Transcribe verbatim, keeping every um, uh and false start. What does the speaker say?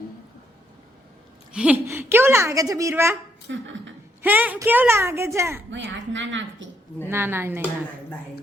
કેવું લાગે છે બીરવા? હે, કેવું લાગે છે? મેં હાથ ના નાખતી. ના ના, નહીં. ના.